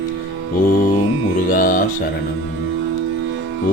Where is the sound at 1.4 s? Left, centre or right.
Left.